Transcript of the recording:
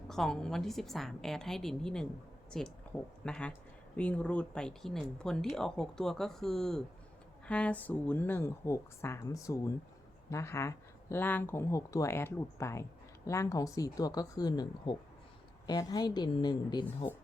ของวันที่ 13 แอดให้เด่นที่ 1 7 6 นะคะ วิ่งรูดไปที่ 1 ผลที่ออก 6 ตัวก็คือ 501630 นะคะ ล่างของ 6 ตัวแอดหลุดไป ล่างของ 4 ตัวก็คือ 16 แอดให้เด่น 1 เด่น 6